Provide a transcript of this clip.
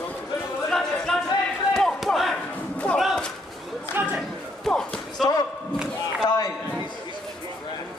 Stop! Time.